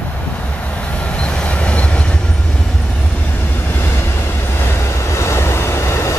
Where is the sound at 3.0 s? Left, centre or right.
Left.